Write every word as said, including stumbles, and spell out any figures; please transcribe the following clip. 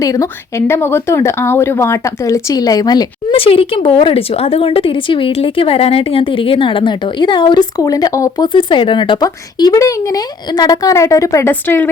ഇരുന്നു. എന്റെ മുഖത്തുണ്ട് ആ ഒരു വാട്ടം, തെളിച്ചില്ലായ്മ അല്ലേ. ഇന്ന് ശരിക്കും ബോറടിച്ചു. അതുകൊണ്ട് തിരിച്ച് വീട്ടിലേക്ക് വരാനായിട്ട് ഞാൻ തിരികെ നടന്നു കേട്ടോ. ഇത് ആ ഒരു സ്കൂളിന്റെ ഓപ്പോസിറ്റ് സൈഡാണ് കേട്ടോ. അപ്പം ഇവിടെ ഇങ്ങനെ നടക്കാനായിട്ട് ഒരു പെഡസ്ട്രിയൽ.